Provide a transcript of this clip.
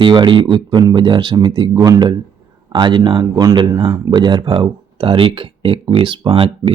ખેતીવાડી ઉત્પન્ન બજાર સમિતિ ગોંડલ. આજના ગોંડલના બજાર ભાવ તારીખ 21/5.